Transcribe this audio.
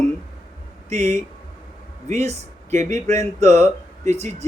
ती 20 KBपर्यंत त्याची.